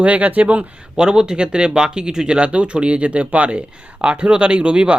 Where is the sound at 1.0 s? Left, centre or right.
Centre.